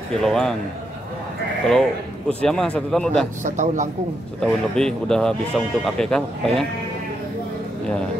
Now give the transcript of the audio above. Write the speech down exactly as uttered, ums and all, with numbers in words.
Kiloan. Kalau usia mah satu tahun udah? Setahun langkung. Setahun lebih udah bisa untuk akikah, Pak ya. Ya.